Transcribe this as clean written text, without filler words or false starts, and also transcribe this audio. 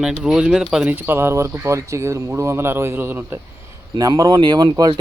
అంటే రోజు మీద 10 నుంచి 16 వరకు పాలు ఇచ్చే గేదెలు 365 రోజులు ఉంటాయి. Number 1 A1 quality.